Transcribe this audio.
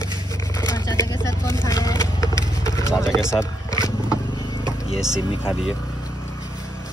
और चाचा के साथ कौन खा रहा है? चाचा के साथ ये सिमी खा रही है।